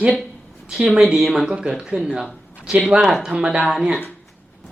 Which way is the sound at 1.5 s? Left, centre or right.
Centre.